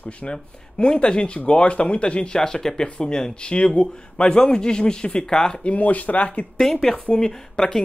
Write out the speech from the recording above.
Né? Muita gente gosta, muita gente acha que é perfume antigo, mas vamos desmistificar e mostrar que tem perfume para quem